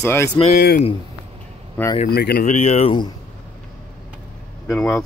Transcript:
Iceman. I'm out here making a video. Been a while.